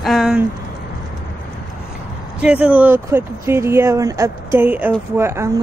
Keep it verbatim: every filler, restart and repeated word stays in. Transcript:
Um, just a little quick video and update of what I'm